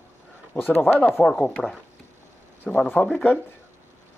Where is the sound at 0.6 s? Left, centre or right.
Left.